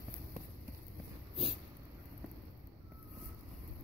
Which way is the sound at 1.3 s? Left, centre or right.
Right.